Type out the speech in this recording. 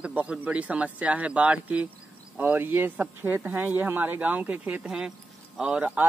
बहुत बड़ी समस्या है बाढ़ की। और ये सब खेत हैं, ये हमारे गांव के खेत हैं। और।